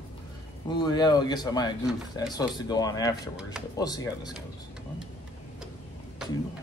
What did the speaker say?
Ooh, yeah, I guess I might have goofed. That's supposed to go on afterwards, but we'll see how this goes. 1, 2.